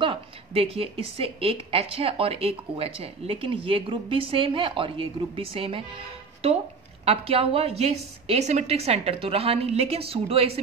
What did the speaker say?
देखिए इससे एक H है और एक OH है, लेकिन ये ग्रुप भी सेम है और ये ग्रुप भी सेम है। तो अब क्या हुआ, ये एसिमेट्रिक सेंटर तो रहा नहीं, लेकिन सूडो।